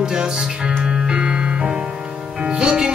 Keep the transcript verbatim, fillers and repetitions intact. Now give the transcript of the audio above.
Desk. Looking.